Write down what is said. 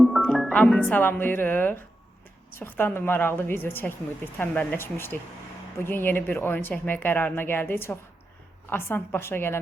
Hamını salamlayırıq. Çoxdandır maraqlı video çəkmirdik, tənbəlləşmişdik. Bugün yeni bir oyun çəkmək qərarına gəldik. Çox asan başa gələn.